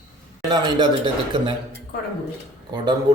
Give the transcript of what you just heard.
എന്നാ അതിന്റെ അതിട്ട് തിക്കുന്നേ? കൊടംപുളി. കൊടംപുളി.